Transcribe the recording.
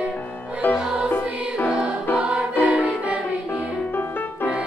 When those we love are very, very near.